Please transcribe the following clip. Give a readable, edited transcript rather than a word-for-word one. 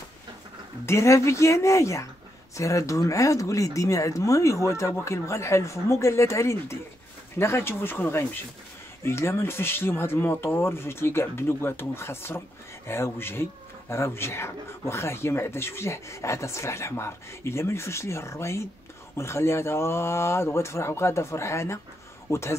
ديرها فيا انايا، سير دوي معاه تقول ليه ديني عند مي، هو تا هو كيبغى الحال فمو، قال لها تعالي نديك. حنا غنشوفو شكون غيمشي. الا ما نفش ليهم هاد الموطور، نفش ليه كاع بنواتو ونخسرو. ها وجهي راه وجهها، واخا هي ما عندهاش وجه عاد صفح الحمار. الا ما نفش ليه الروايد ونخليها تبغي تفرح وقاعدة فرحانة وتهز.